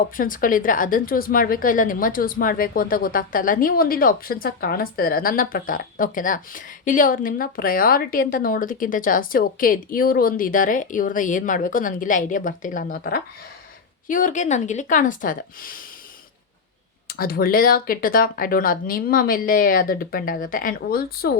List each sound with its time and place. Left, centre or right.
0.2 s a woman's voice: left
17.1 s a woman's voice: left